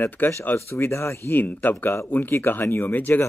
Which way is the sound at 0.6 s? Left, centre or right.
Left.